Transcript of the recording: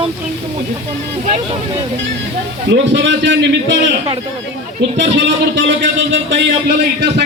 लोकसभाच्या निमित्तानं उत्तर सोलापूर तालुक्याचा जर ताई आपल्याला इतिहास.